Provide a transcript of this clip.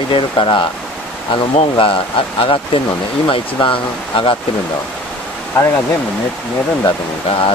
入れるから、門が上がってんのね。今一番上がってるんだわ。あれが全部寝るんだと思う。ガー。